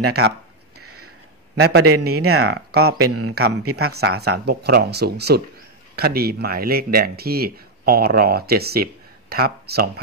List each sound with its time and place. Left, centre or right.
0.9 s a sound: right
2.4 s speech: right
3.1 s a man's voice: right
3.9 s speech: right